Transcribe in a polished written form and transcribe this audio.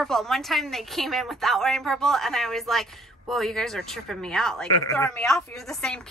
Purple. One time they came in without wearing purple, and I was like, whoa, you guys are tripping me out. Like, you're throwing me off. You're the same.